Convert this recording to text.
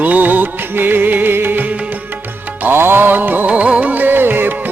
চোখে অনলে।